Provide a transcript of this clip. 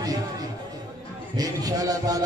इंशाअल्लाह ताला।